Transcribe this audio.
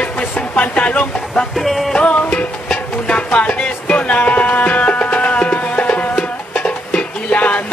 Después un pantalón vaquero, una falda escolar. Y la